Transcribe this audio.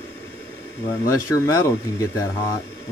But unless your metal can get that hot,